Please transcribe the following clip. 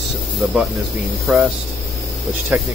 The button is being pressed, which technically